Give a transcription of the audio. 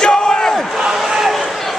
Going!